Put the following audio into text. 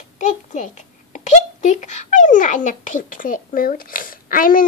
Picnic. A picnic? I'm not in a picnic mood. I'm in